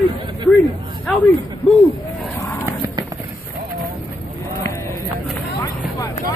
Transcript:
Greedy, LB, move.